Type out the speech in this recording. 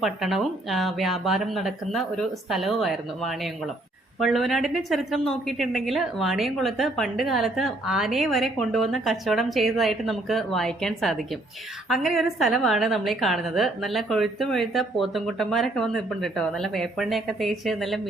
പട്ടണവും വ്യാപാരം നടക്കുന്ന ഒരു സ്ഥലവുമായിരുന്നു വാണിയംകുളം. വള്ളുവനാടിന്റെ ചരിത്രം നോക്കിയിട്ടുണ്ടെങ്കിൽ വാണിയംകുളത്ത് പണ്ട് കാലത്ത് ആനയെ വരെ കൊണ്ടുവന്ന് കച്ചവടം ചെയ്തതായിട്ട് നമുക്ക് വായിക്കാൻ സാധിക്കും. അങ്ങനെ ഒരു സ്ഥലമാണ് നമ്മളീ കാണുന്നത്. നല്ല കൊഴുത്തു മുഴുത്ത പോത്തുംകുട്ടന്മാരൊക്കെ വന്ന് നിൽപ്പുണ്ട് കേട്ടോ. നല്ല വേപ്പെണ്ണയൊക്കെ തേച്ച് നല്ല